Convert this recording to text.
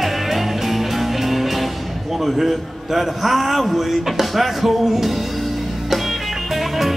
Gonna hit that highway back home.